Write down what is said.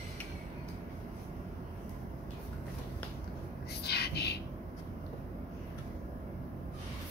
じゃあね。